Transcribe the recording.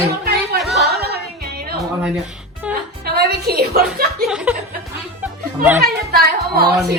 คนไข้ปวดท้องแล้วทำยังไงลูก เอาอะไรเนี่ย ทำไมไปขี่คนไข้ ทำไม คนไข้จะตายเพราะหมอ อ๋อ ฉี